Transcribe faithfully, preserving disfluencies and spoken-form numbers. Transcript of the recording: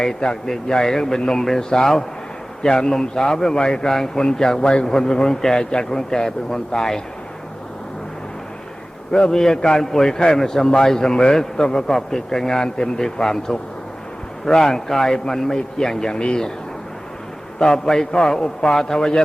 จากเด็กใหญ่แล้วเป็นหนุ่มเป็นสาว จากหนุ่มสาวเป็นวัยกลางคนจากวัยคนเป็นคนแก่จากคนแก่เป็นคนตาย เพื่อมีอาการป่วยไข้ไม่สบายเสมอต้องประกอบกิจการงานเต็มด้วยความทุกข์ ร่างกายมันไม่เที่ยงอย่างนี้ ต่อไปข้ออุปาทวย